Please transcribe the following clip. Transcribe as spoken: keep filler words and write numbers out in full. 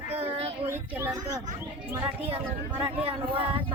रोहित केलरकर. मराठी अनु मराठी अनुवाद.